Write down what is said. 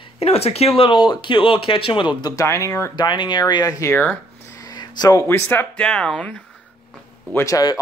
You know, it's a cute little kitchen with a dining area here. So we step down, which I